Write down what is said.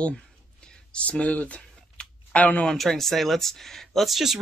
Smooth. I don't know what I'm trying to say. Let's just